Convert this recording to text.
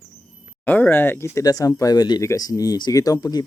Alright, kita dah sampai balik dekat sini. So kita orang pergi.